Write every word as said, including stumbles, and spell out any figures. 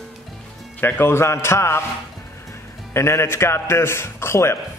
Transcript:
that goes on top, and then it's got this clip.